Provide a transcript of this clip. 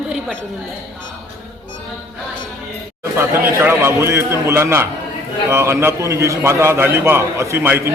घरी पाठवलेलं आहे. प्राथमिक शाळा वाघोली येथील मुलांना अन्नातून विषबाधा झाली बा अशी माहिती.